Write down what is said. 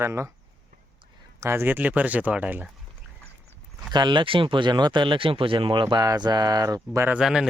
मित्रांनो, आज घेतली फरशी तोडायला. काल लक्ष्मीपूजन होतं, लक्ष्मीपूजनमुळं बाजार बऱ्याच जणांनी.